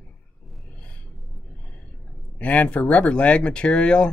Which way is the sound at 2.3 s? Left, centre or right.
Left.